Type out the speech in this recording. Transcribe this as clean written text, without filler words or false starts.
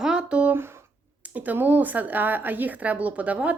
Багато. І тому їх треба було подавати.